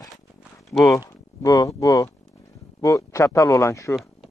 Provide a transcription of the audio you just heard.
Bu çatal olan şu.